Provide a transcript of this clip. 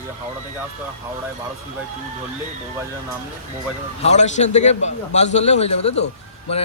হাওড়া থেকে আসতে হয়, হাওড়ায় 12C/2 ধরলে বউবাজারে নামলে বউবাজার হাওড়া স্টেশন থেকে বাস ধরলে হয়ে যাবে, তাই তো? মানে।